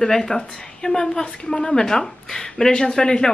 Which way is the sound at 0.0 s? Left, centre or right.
Centre.